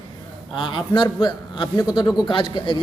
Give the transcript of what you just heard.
আপনি কতটুকু কাজ?